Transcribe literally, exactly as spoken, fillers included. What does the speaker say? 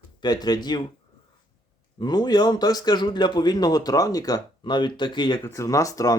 п'ять рядів. Ну, я вам так скажу, для повільного травника, навіть такий, як це в нас травник.